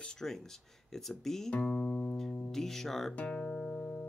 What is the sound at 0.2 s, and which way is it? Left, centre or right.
Speech, centre.